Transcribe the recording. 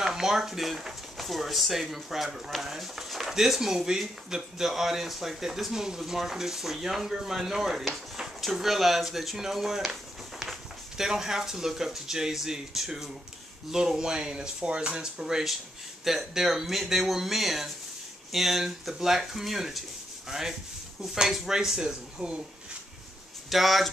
Not marketed for Saving Private Ryan. This movie, the audience like that, this movie was marketed for younger minorities to realize that, you know what, they don't have to look up to Jay-Z, to Lil Wayne as far as inspiration. That they were men in the black community, all right, who faced racism, who dodged.